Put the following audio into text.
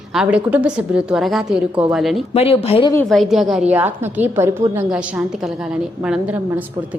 ఆవిడ కుటుంబ సభ్యులు త్వరగా తేరుకోవాలని మరియు భైరవి వైద్య గారి ఆత్మకి పరిపూర్ణంగా శాంతి కలగాలని మనందరం మనస్ఫూర్తిగా.